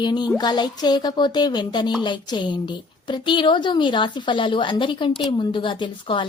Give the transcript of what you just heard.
వీడియోని ఇంకా లైక్ చేయకపోతే వెంటనే లైక్ చేయండి. ప్రతిరోజు మీ రాశి ఫలాలు అందరికంటే ముందుగా తెలుసుకోవాలి.